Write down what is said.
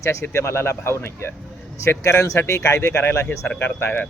शेतीमालाला भाव नाही आहे. शेतकऱ्यांसाठी कायदे करायला हे सरकार तयार.